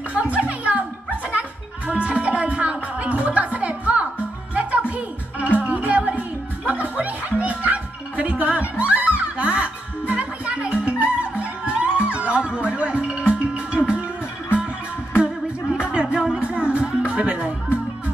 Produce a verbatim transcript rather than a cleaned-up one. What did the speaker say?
ผมฉันไม่ยอม เพราะฉะนั้นผมฉันจะเดินทางไปทูลต่อเสด็จพ่อ และเจ้าพี่อีเมวดีว่ากับคุณได้เห็นดีกัน กนิกา กา แต่เป็นพยานหน่อย รอผัวด้วย เจ้าพี่ โดนเอาไว้เจ้าพี่ต้องเดือดร้อนหรือเปล่า ไม่เป็นไร